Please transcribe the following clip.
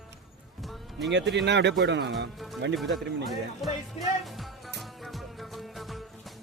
நீங்கள் எடுத்துட்டீங்கன்னா அப்படியே போய்டுவோம் நாங்கள். வண்டி இப்படி தான் திரும்பி நிற்கிது.